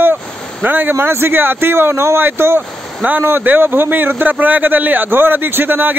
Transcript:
ನನಗೆ ಮನಸ್ಸಿಗೆ ಅತೀವ ನೋವಾಯಿತು. ನಾನು ದೇವಭೂಮಿ ರುದ್ರಪ್ರಯಾಗದಲ್ಲಿ ಅಘೋರ ದೀಕ್ಷಿತನಾಗಿ.